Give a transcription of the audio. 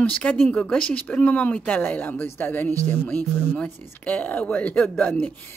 Mușcat din gogoașe și pe urmă m-am uitat la el, am văzut, avea niște mâini frumoase, zic, aoleu, Doamne.